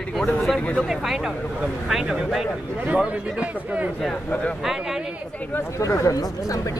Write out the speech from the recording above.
So look and find out. Find out. Find out. Lot of illegal structures inside. And it was given to somebody.